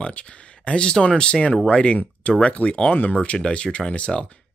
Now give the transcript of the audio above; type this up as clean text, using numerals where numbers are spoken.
Much. And I just don't understand writing directly on the merchandise you're trying to sell.